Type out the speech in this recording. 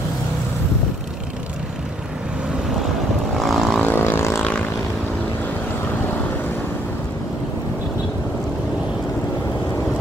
(no speech)